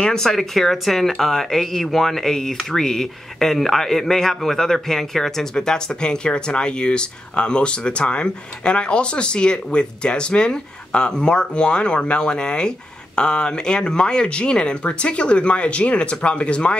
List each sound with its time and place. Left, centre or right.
0.0 s speech: centre